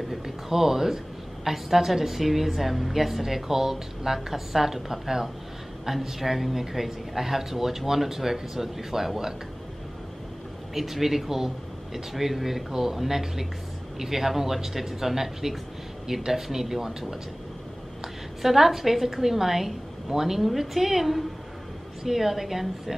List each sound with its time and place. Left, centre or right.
0.1 s a woman's voice: centre
10.7 s a woman's voice: centre
18.0 s a woman's voice: centre